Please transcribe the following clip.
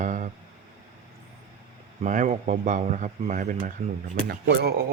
บ ไม้ออกเบาๆนะครับ ไม้เป็นไม้ขนุนครับไม่หนักโอ้ยโอ้ย